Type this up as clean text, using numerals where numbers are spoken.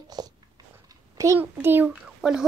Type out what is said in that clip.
Pink D100.